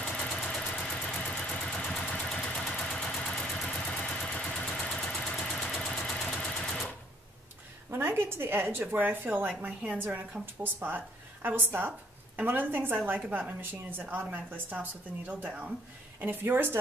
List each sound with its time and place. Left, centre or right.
0.2 s vehicle: centre
5.7 s engine: centre
6.3 s sewing machine: centre
7.9 s a woman's voice: right
16.2 s a woman's voice: right